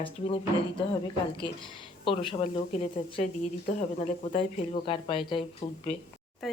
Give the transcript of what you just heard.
ডাস্টবিনে ফেলে দিতে হবে। কালকে পৌরসভার লোক এলে তার দিয়ে দিতে হবে, নাহলে কোথায় ফেলবো, কার পায়েটায় ফুটবে। তাই।